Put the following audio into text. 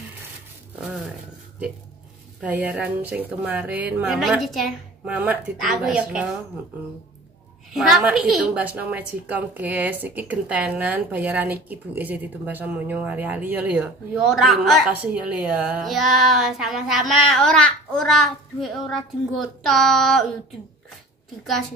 Oh, Dek, bayaran sing kemarin mama ditumbasno, heeh. Mama ditumbasno Magicom, guys. Iki gentenan bayaran iki Bu sing ditumbasno monyo ali-ali ya, Le ya. Ya ora. Terima kasih ya, Le ya. Ya, sama-sama. Ora duwe ora dienggo tok, ya dikasih.